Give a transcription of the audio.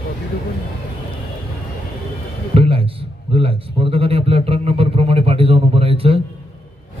Relax, relax. स्पर्धकांनी आपल्या trunk number प्रमाणे पाठी जाऊन उभं राहायचं.